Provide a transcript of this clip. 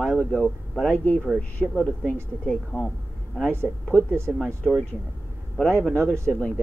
While ago, but I gave her a shitload of things to take home. And I said, put this in my storage unit. But I have another sibling that